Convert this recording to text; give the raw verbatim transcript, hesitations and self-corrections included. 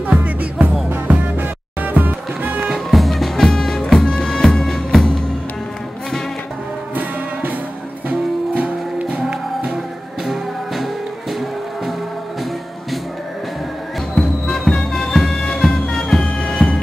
No te digo.